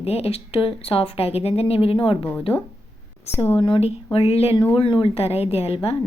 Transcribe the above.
ಎಷ್ಟು ಸಾಫ್ಟ್ ಆಗಿದೆ ಅಂತ ನೀವಿಲ್ಲಿ ನೋಡ್ಬೋದು. ಸೊ ನೋಡಿ, ಒಳ್ಳೆ ನೂಲು ನೂಲು ಥರ ಇದೆ ಅಲ್ವಾ.